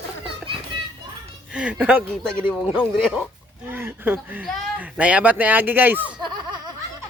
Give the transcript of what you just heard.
Kita gini mong nong diri oh. Naiabat na agi, guys.